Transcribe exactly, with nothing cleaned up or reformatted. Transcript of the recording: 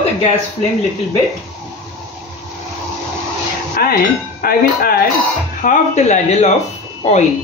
The gas flame little bit and I will add half the ladle of oil.